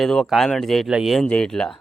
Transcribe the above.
ఒక కామెంట్ చేయట్లా, ఏం చేయట్లా.